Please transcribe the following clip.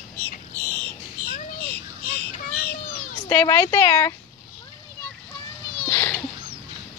Stay right there.